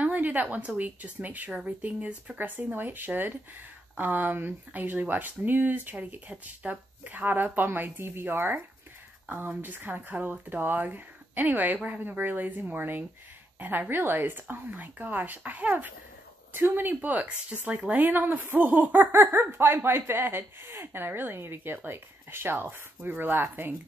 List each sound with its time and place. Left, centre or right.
0.0 s a woman's voice: right